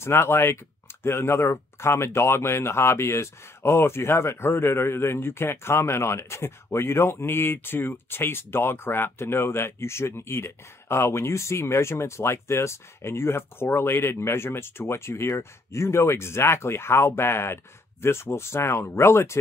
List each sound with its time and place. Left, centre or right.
0.0 s speech: left